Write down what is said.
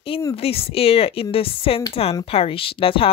In this area in the St. Ann Parish that have